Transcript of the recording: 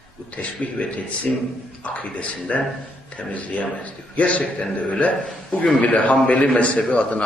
Bu teşbih ve tecsim akidesinden temizleyemez diyor. Gerçekten de öyle. Bugün bile Hanbeli mezhebi adına